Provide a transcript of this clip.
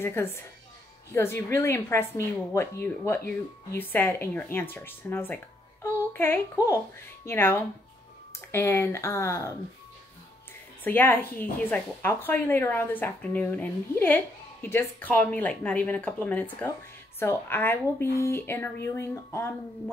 Because he goes, you really impressed me with what you said and your answers. And I was like, oh, okay, cool. You know, and so yeah, he's like, well, I'll call you later on this afternoon. And he did. He just called me like not even a couple of minutes ago. So I will be interviewing on